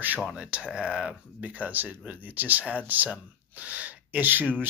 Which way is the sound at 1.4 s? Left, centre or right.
Right.